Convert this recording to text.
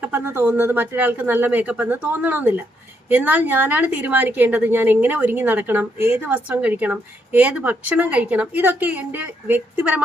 എന്ന് തോന്നുന്നത് മറ്റൊരാൾക്ക് നല്ല മേക്കപ്പ് എന്ന് തോന്നണമെന്നില്ല. എന്നാൽ ഞാനാണ് തീരുമാനിക്കേണ്ടത് ഞാൻ എങ്ങനെ ഒരുങ്ങി നടക്കണം, ഏത് വസ്ത്രം കഴിക്കണം, ഏത് ഭക്ഷണം കഴിക്കണം. ഇതൊക്കെ എന്റെ വ്യക്തിപരമായ.